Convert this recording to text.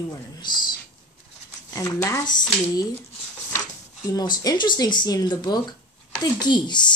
Worms. And lastly, the most interesting scene in the book, the geese.